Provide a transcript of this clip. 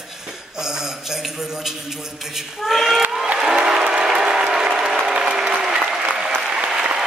Thank you very much and enjoy the picture.